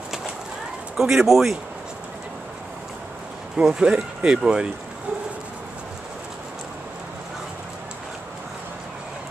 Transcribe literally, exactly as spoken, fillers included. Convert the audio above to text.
Go get it, boy. You wanna play? Hey, buddy.